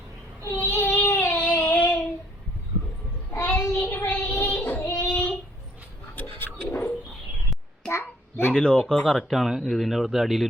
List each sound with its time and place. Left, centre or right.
0.6 s a sound: left
1.5 s child singing: left
3.5 s child singing: left
6.4 s dog: left
7.9 s a sound: left
8.5 s speech: centre
9.1 s speech: centre